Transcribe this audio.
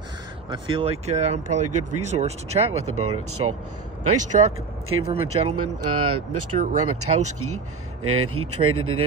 I feel like I'm probably a good resource to chat with about it. So, nice truck, came from a gentleman, Mr. Ramotowski, and he traded it